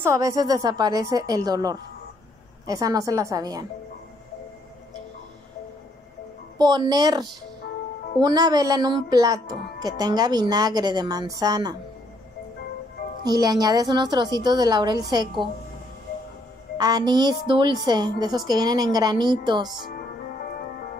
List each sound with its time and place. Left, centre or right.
0.0 s speech: centre
6.6 s speech: centre
13.2 s speech: centre
16.7 s speech: centre